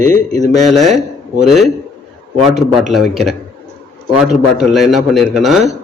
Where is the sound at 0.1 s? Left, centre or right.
Centre.